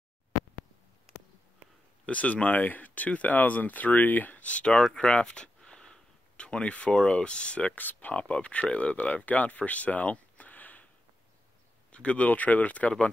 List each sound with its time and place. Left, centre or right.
2.0 s speech: left
7.7 s speech: left
8.1 s speech: left
11.9 s speech: left